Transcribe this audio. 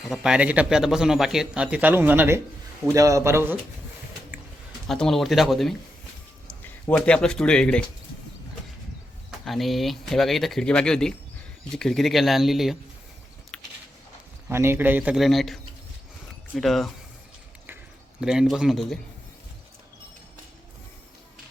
आता पायऱ्याचे टप्पे आता बसवणं बाकी आहेत. आता ते चालू होऊन जाणार आहे उद्या परवा. आता तुम्हाला वरती दाखवतो मी. वरती आपलं स्टुडिओ आहे इकडे. आणि हे बघा, इथं खिडकी बाकी होती, तिची खिडकी देखील आणलेली आहे. आणि इकडे इथं ग्रेनाईट, इथं ग्रेनाईट बसून होतं ते.